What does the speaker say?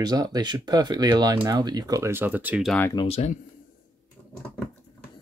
Up. They should perfectly align now that you've got those other two diagonals in.